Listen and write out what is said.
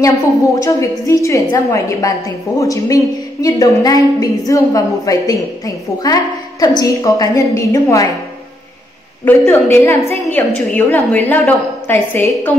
Nhằm phục vụ cho việc di chuyển ra ngoài địa bàn thành phố Hồ Chí Minh như Đồng Nai, Bình Dương và một vài tỉnh, thành phố khác, thậm chí có cá nhân đi nước ngoài. Đối tượng đến làm xét nghiệm chủ yếu là người lao động, tài xế, công.